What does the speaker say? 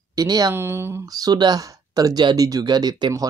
Ini yang sudah terjadi juga di tim